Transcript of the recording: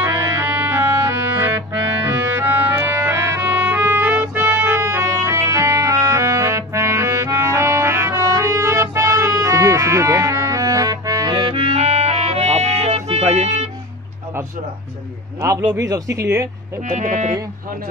सीखिए के आप सिखाइए। आप लोग भी जब सीख लिए करते करते।